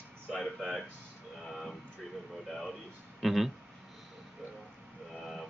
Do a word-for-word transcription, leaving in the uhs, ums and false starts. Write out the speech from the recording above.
Side effects, um, treatment modalities. Mm-hmm. Um,